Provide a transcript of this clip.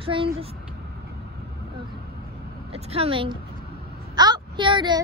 Train this. Okay. It's coming. Oh, here it is.